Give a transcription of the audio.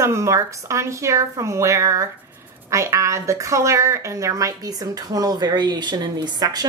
Some marks on here from where I add the color, and there might be some tonal variation in these sections.